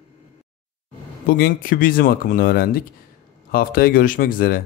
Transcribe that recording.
Bugün kübizm akımını öğrendik. Haftaya görüşmek üzere.